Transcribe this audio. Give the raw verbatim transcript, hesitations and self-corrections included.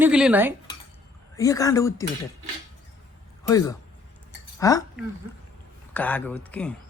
निघली नाही. एक अंड उत्ती का त्यात? होय ग? हा का ग उतकी?